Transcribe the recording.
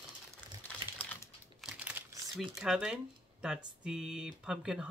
Sweet Coven, that's the pumpkin